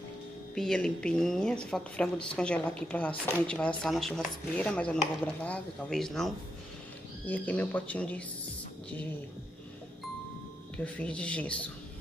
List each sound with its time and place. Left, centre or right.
0.6 s speech: centre
10.8 s speech: centre